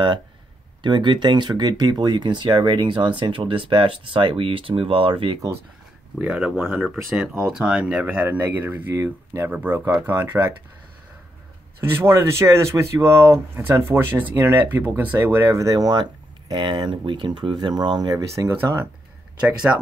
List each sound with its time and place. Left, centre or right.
0.8 s speech: right
6.2 s speech: centre; by 8.9 s right
8.9 s speech: right
9.5 s speech: right
11.9 s speech: right
15.1 s speech: right
18.3 s speech: right